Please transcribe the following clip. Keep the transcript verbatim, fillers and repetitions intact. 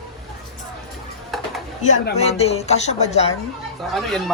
Yan, pwede. Kasya ba dyan? So ano yan?